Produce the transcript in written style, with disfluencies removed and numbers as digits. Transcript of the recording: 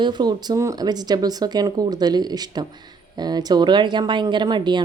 ഫ്രൂട്ട്സും വെജിറ്റബിൾസും ഒക്കെയാണ് കൂടുതൽ ഇഷ്ടം. ചോറ് കഴിക്കാൻ ഭയങ്കര മടിയാണ്.